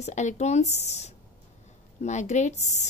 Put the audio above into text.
Electrons migrates.